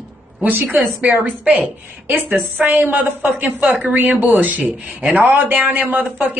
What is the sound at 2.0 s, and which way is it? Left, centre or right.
A woman's voice, right.